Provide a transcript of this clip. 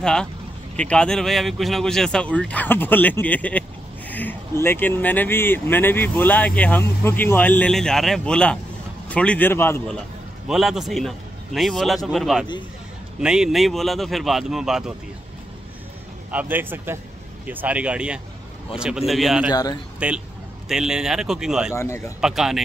था कि कादिर भाई अभी कुछ ना कुछ ऐसा उल्टा बोलेंगे, लेकिन मैंने भी बोला कि हम कुकिंग ऑयल लेने जा रहे हैं। बोला थोड़ी देर बाद, बोला तो सही ना, नहीं बोला तो फिर बाद नहीं बोला तो फिर बाद में बात होती है। आप देख सकते हैं ये सारी गाड़ियाँ, पीछे बंदे भी आ रहे हैं, तेल लेने जा रहे हैं, कुकिंग ऑयल पकाने का।